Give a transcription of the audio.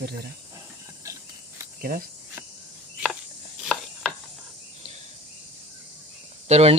जरा केलास? तर.